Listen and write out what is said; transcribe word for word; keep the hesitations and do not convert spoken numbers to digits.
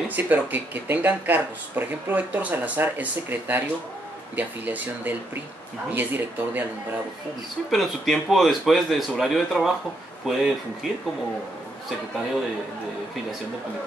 Sí, pero que, que tengan cargos. Por ejemplo, Héctor Salazar es secretario de afiliación del P R I uh-huh. y es director de Alumbrado Público. Sí, pero en su tiempo después de su horario de trabajo puede fungir como secretario de, de afiliación del comité.